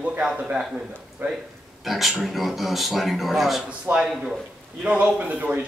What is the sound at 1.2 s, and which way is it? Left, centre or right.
Speech, right.